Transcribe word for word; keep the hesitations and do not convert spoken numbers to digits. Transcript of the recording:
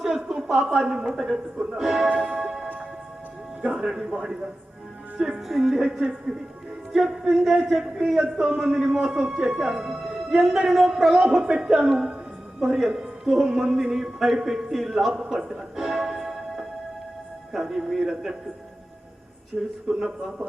చేస్తూ పాపాన్ని మూటగట్టుకున్నాను. గారడి వాడిగా చెప్పిందే చెప్పి చెప్పిందే చెప్పి ఎంతో మందిని మోసం చేశాను, ఎందరినో ప్రలోభ పెట్టాను, మరి ఎంతో మందిని భయపెట్టి లాభపడ్డాను. కానీ మీరన్నట్టు చేసుకున్న పాప.